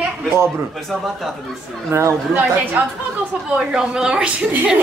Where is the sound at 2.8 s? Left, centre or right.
Right.